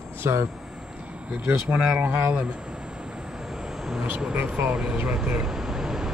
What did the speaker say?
So it just went out on high limit. And that's what that fault is right there.